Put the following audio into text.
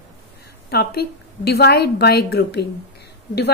Topic: divide by grouping.